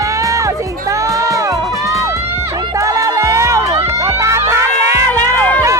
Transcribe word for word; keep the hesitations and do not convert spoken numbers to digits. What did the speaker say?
วสิงโต สิงโตเร็วเร็วเราตามทันแล้วเร็ว